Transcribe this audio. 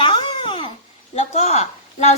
แล้วก็เรา